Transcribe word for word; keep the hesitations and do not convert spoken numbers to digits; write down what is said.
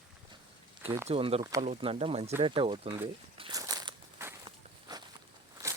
KG వంద రూపాయలు అవుతుందంటే మంచి రేటే అవుతుంది.